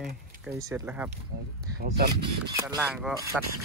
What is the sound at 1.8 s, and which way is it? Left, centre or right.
Speech, right.